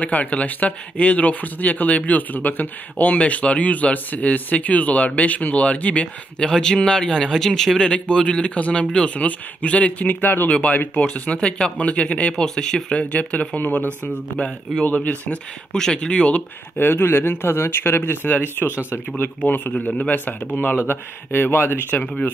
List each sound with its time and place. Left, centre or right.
0.0 s speech: left
6.4 s speech: centre; by 10.5 s left
10.5 s speech: left
12.9 s speech: left
15.7 s speech: centre
16.7 s speech: left
21.9 s speech: left